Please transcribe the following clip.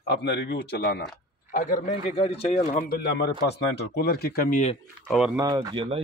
अपना रिव्यू चलाना। अगर महंगी गाड़ी चाहिए अल्हम्दुलिल्लाह हमारे पास ना इंटरकूलर की कमी है और ना GLI।